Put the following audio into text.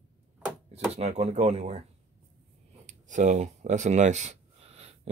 It's just not going to go anywhere. So that's a nice.